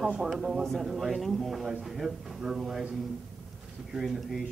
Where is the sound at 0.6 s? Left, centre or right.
Centre.